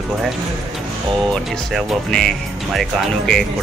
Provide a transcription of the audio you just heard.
को है और इससे अब वो अपने हमारे कानों के।